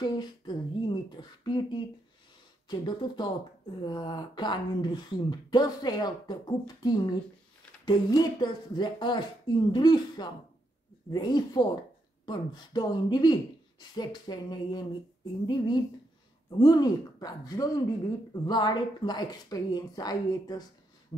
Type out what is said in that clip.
5 të zgjimit të shpirtit, që do të thotë ka një ndryshim të thellë të kuptimit të jetës dhe është i ndryshëm dhe i fortë për çdo individ, sepse ne jemi individ unik, pra çdo individ varet nga eksperienca e jetës.